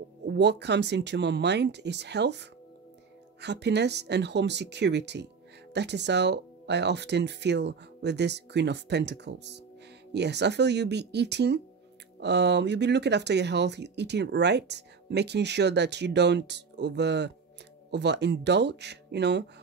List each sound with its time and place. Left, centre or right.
0.3 s speech: right